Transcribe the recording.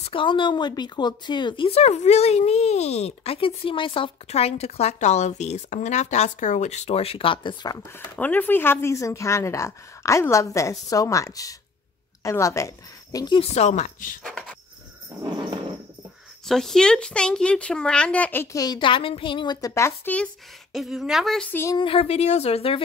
Skull gnome would be cool too. These are really neat. I could see myself trying to collect all of these. I'm going to have to ask her which store she got this from. I wonder if we have these in Canada. I love this so much. I love it. Thank you so much. So huge thank you to Miranda, aka Diamond Painting with the Besties. If you've never seen her videos or their